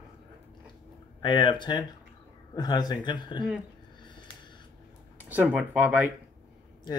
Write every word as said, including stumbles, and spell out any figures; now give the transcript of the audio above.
eight out of ten, I'm thinking. Mm. seven point five eight. Yeah.